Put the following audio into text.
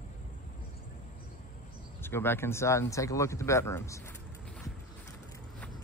Let's go back inside and take a look at the bedrooms.